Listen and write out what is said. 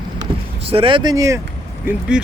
Всередині він більш